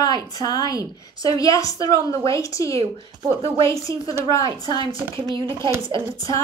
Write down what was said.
Right time. So yes, they're on the way to you, but they're waiting for the right time to communicate, and the time.